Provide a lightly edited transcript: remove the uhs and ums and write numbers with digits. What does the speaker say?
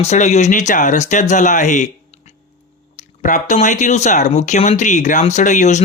सडक योजनेच्या रस्त्यात झाला आहे. प्राप्त माहितीनुसार मुख्यमंत्री ग्रामसडक योजना.